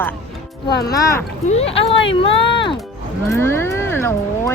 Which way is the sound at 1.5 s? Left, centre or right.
Left.